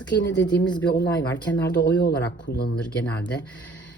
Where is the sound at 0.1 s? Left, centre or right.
Left.